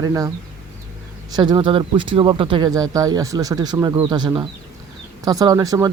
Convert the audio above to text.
না, সেই জন্য তাদের পুষ্টির অভাবটা থেকে যায়, তাই আসলে সঠিক সময়ে গ্রোথ আসে না। তাছাড়া অনেক সময়।